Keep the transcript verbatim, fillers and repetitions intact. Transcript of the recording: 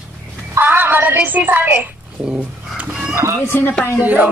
अँ, म त बिर्सिसकेँ। बिर्सिन पाइँदैन।